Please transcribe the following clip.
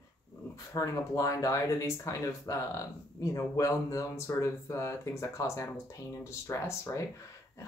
Turning a blind eye to these kind of, well-known sort of things that cause animals pain and distress, right?